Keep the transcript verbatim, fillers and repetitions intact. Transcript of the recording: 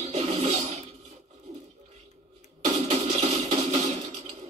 (no speech)